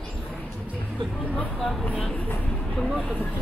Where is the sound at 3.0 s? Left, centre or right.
Left.